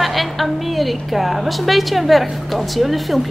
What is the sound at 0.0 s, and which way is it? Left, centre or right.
A woman's voice, centre.